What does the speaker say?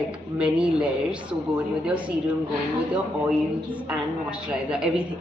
Like many layers, so go in with your serum, go in with your oils and moisturizer, everything.